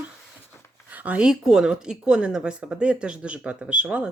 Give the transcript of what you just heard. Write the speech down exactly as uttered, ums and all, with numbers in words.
А, і ікони. От ікони Нової Слободи я теж дуже багато вишивала.